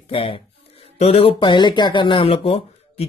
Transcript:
क्या है। तो देखो पहले क्या करना है हम लोग को कि